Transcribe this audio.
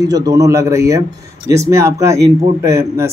जो दोनों लग रही है, जिसमें आपका इनपुट।